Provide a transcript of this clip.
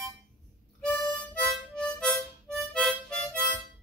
(no speech)